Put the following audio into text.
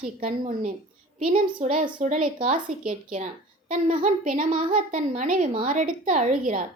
கண்முன்னே. பிணம் சுட சுடலை காசு கேட்கிறான். தன் மகன் பிணமாக தன் மனைவி மாரடித்து அழுகிறாள்.